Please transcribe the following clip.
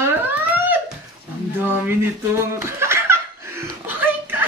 Ang dami nito. Oh my God!